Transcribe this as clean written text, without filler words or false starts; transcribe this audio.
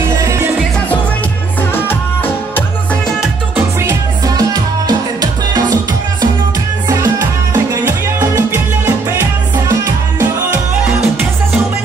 Y empieza su venganza cuando se gana tu confianza. Intenta pero su corazón no cansa. Te engañó y aún no pierde la esperanza. No. Empieza su venganza.